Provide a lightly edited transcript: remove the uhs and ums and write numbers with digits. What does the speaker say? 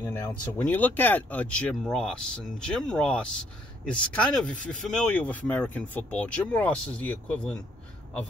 Announcer. When you look at Jim Ross, and Jim Ross is kind of, if you're familiar with American football, Jim Ross is the equivalent of